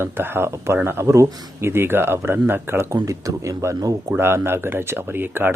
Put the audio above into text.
ಅಪರ್ಣ ಅವರು ಇದೀಗ ಅವರನ್ನ ಕಳ್ಕೊಂಡಿದ್ದರು ಎಂಬ ನೋವು ಕೂಡ ನಾಗರಾಜ್ ಅವರಿಗೆ.